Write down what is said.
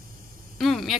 Ну, я